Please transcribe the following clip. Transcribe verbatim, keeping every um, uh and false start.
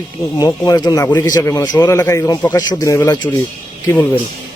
মহকুমার একজন নাগরিক হিসাবে, মানে শহর এলাকায় এরকম প্রকাশ্য দিনের বেলায় চুরি, কি বলবেন?